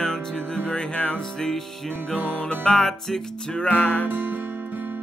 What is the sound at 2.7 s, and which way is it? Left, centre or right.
Music, centre.